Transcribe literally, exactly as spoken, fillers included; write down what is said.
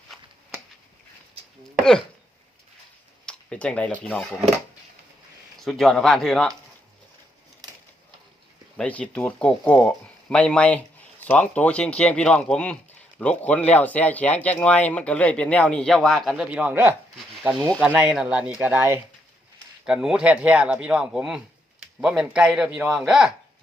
เอ้อ เป็นจังใดล่ะพี่น้องผม สุดยอดนะพานทื่อเนาะ ใบขีดตูดโกโก้ไม่ไม่สองตัวเคียงเคียงๆพี่น้องผมลกขนแล้วแซ่แข็งจักหน่อยมันก็เลยเป็นแนวนี้อย่าว่ากันเด้อพี่น้องเด้อกะหนูกะในนั่นล่ะนี่ก็ได้ กะหนูแท้ๆล่ะพี่น้องผม บ่แม่นไก่เด้อพี่น้องเด้อ